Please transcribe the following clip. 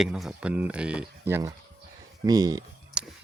งเนาะครับเพิ่นไอ้หยังล่ะ มี